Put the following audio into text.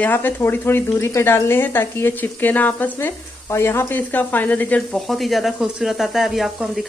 यहाँ पे थोड़ी थोड़ी दूरी पे डालने हैं ताकि ये चिपके ना आपस में। और यहाँ पे इसका फाइनल रिजल्ट बहुत ही ज़्यादा खूबसूरत आता है। अभी आपको हम दिखा।